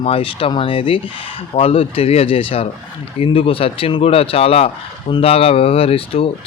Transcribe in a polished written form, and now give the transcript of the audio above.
మా ఇష్టం అనేది వాళ్ళు తెలియజేశారు. ఇందుకు సచిన్ కూడా చాలా హుందాగా వ్యవహరిస్తూ.